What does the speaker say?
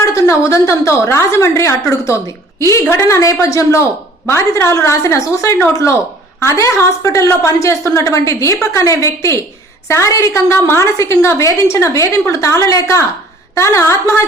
ఆడుతున్న ఉదంతంతో రాజమండ్రి అట్టుడుకుతోంది. ఈ ఘటన నేపథ్యంలో బాధితురాలు రాసిన సూసైడ్ నోట్లో అదే హాస్పిటల్లో పనిచేస్తున్నటువంటి దీపక్ అనే వ్యక్తి శారీరకంగా మానసికంగా వేధించిన వేధింపులు తాళలేక తాను ఆత్మహత్య